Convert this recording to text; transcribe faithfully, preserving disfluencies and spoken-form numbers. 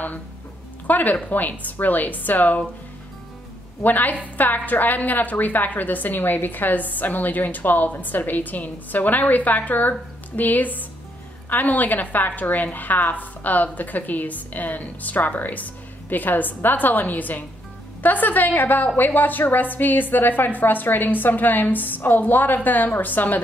Quite a bit of points, really. So when I factor, I'm gonna have to refactor this anyway because I'm only doing twelve instead of eighteen. So when I refactor these, I'm only gonna factor in half of the cookies and strawberries because that's all I'm using. That's the thing about Weight Watcher recipes that I find frustrating sometimes. A lot of them, or some of